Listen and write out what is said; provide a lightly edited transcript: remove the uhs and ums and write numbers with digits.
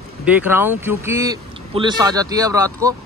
देख रहा हूँ, क्योंकि पुलिस आ जाती है अब रात को।